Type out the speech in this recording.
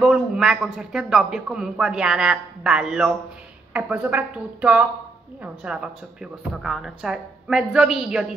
Volume con certi addobbi e comunque viene bello. E poi soprattutto io non ce la faccio più con sto cane, cioè mezzo video ti